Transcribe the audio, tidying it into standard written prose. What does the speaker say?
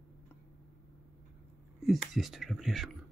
И здесь тоже обрежем.